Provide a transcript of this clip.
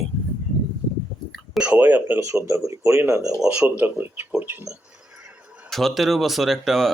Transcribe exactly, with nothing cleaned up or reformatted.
সবাই আপনাকে শ্রদ্ধা করি, করি না, অশ্রদ্ধা করছি না। সতেরো বছর একটা।